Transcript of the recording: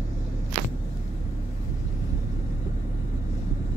(no speech)